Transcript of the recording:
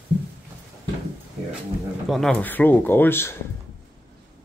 Yeah, got another floor, guys.